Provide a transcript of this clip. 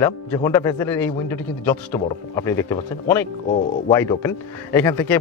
যে হোন্ডা ভেজেলের এই উইন্ডোটি কিন্তু যথেষ্ট বড়, আপনি দেখতে পাচ্ছেন অনেক ওয়াইড ওপেন। এখান থেকে।